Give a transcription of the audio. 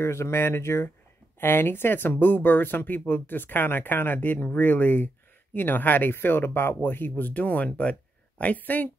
As a manager, and he's had some boo birds. Some people just kind of didn't really, you know, how they felt about what he was doing. But I think